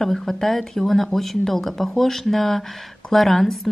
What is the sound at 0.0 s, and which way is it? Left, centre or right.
A woman's voice, centre.